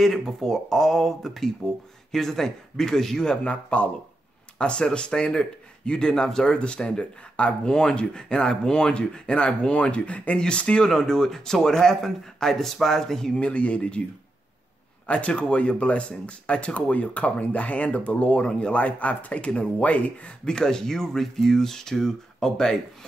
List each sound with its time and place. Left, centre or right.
0.0 s speech: centre
3.4 s speech: left
4.6 s speech: left
10.9 s speech: centre
13.4 s speech: left
15.0 s speech: left
20.4 s speech: centre